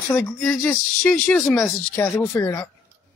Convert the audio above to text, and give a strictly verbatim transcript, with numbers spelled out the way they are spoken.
For the just shoot, shoot us a message, Kathy. We'll figure it out.